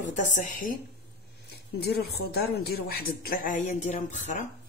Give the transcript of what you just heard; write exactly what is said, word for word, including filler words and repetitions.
غدا صحي، نديرو الخضر ونديرو واحد الضليعه هي نديرها مبخره.